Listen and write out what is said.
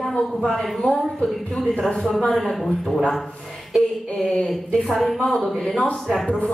Occupare molto di più di trasformare la cultura e di fare in modo che le nostre approfondimenti.